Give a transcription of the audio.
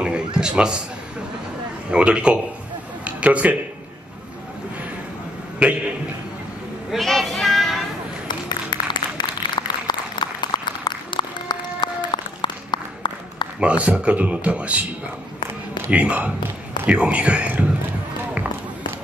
お願いいたします。踊り子、気をつけ、礼。将門の魂が今よみがえる。